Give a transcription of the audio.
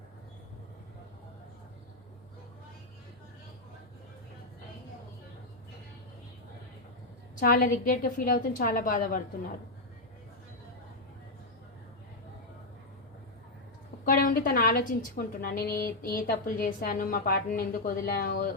చాలా రిగ్రెట్గా ఫీల్ అవుతుంది, చాలా బాధపడుతున్నారు. ఒక్కడే ఉండి తను ఆలోచించుకుంటున్నాను, నేను ఏ తప్పులు చేశాను, మా పార్ట్నర్ని ఎందుకు.